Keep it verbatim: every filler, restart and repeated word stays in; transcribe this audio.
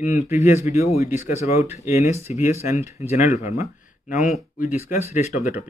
In previous video we discussed about A N S, C V S and general pharma. Now we discuss rest of the topic.